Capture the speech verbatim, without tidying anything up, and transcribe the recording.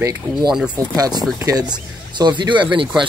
Make wonderful pets for kids. So if you do have any questions,